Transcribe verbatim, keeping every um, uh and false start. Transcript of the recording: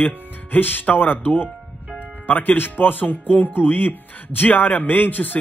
Restaurador, para que eles possam concluir diariamente, Senhor.